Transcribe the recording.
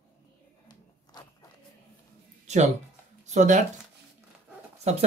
चलो, सो that सबसे।